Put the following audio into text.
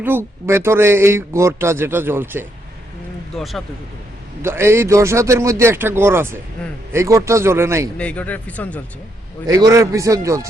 ভেতরে এই ঘরটা যেটা জ্বলছে? 10 হাত। এই 10 হাতের মধ্যে একটা ঘর আছে, এই ঘরটা জ্বলে নাই? এই ঘরের পিছন জ্বলছে। এই ঘরের পিছন জ্বলছে।